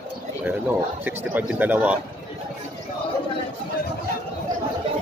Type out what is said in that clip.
Ayan o, 65 yung dalawa.